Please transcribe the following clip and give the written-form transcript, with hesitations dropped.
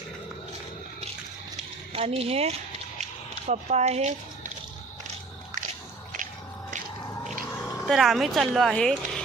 आणि हे पप्पा आहे. तर आम्ही चाललो आहे.